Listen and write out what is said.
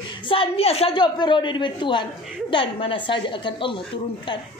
Sandia sajo pe ro do dibaen Tuhan. Dari mana saja akan Allah turunkan.